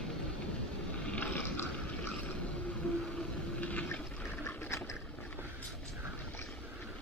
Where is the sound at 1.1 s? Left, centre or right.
Left.